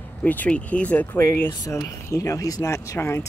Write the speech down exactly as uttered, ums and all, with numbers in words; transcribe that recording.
Retreat. He's an Aquarius, so, you know, he's not trying to.